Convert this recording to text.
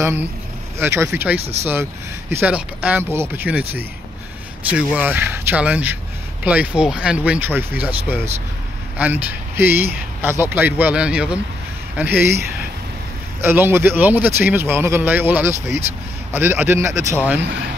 trophy chasers. So he's had ample opportunity to challenge, play for and win trophies at Spurs, and he has not played well in any of them. And he, along with the team as well, I'm not going to lay it all at his feet. I didn't at the time.